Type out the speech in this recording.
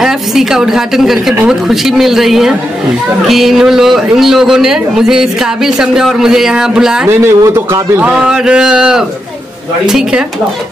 FC का उद्घाटन करके बहुत खुशी मिल रही है कि इन लोगों ने मुझे इस काबिल समझा और मुझे यहाँ बुलाया। नहीं, वो तो काबिल है। और ठीक है।